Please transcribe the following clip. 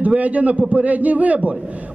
Медведя на попередні вибори.